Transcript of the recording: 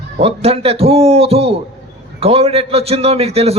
వద్దంటే తూ తూ. కోవిడ్ ఎట్లొచ్చిందో మీకు తెలుసు.